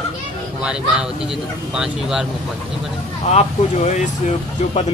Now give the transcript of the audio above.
कुमारी मायावती जी तो 5वीं बार मुख्यमंत्री बने। आपको जो है इस जो पद।